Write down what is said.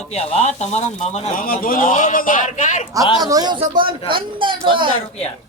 રૂપિયા. વાહ, તમારા ને મામાના. મામા જોજો હો બધા. આપણા જોયું સંબંધ 15. 15 રૂપિયા.